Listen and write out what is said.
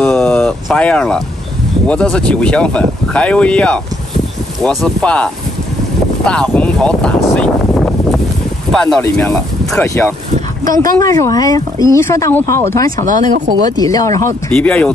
8样了，我这是九香粉，还有一样，我是把大红袍打碎拌到里面了，特香。刚开始我还你一说大红袍，我突然想到那个火锅底料，然后里边有。